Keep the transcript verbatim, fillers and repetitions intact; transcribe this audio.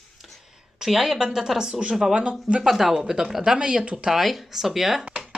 Czy ja je będę teraz używała? No wypadałoby. Dobra, damy je tutaj sobie.